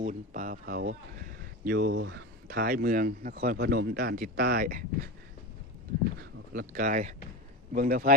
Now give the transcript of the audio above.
นปลาเผา อยู่ท้ายเมืองนครพนมด้านทิศใต้ ออกกำลังกาย เบิ่งเด้อไฟ